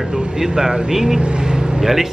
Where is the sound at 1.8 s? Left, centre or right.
Centre.